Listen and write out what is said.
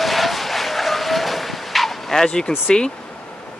As you can see,